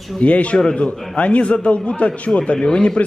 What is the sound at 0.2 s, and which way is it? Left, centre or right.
A man's voice, left.